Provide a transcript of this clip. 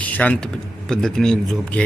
शांत पद्धतीने एक झोप घ्यायची.